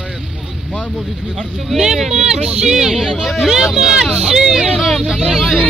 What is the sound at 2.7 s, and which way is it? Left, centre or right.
Speech, centre.